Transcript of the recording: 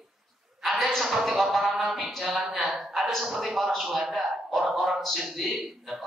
Ada yang seperti para nabi jalannya, ada seperti para syuhada, orang-orang siddiq dan